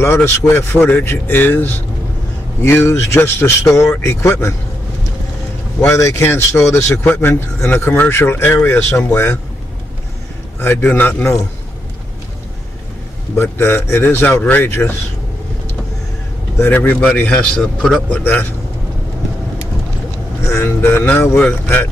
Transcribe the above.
Lot of square footage is used just to store equipment. Why they can't store this equipment in a commercial area somewhere, I do not know. But it is outrageous that everybody has to put up with that. And now we're at